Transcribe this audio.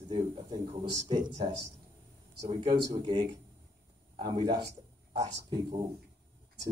To do a thing called a spit test. So we'd go to a gig and we'd ask people to